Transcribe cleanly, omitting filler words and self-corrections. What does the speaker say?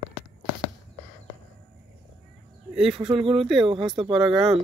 এই ফসলগুলোতেও হস্তপরাগায়ন।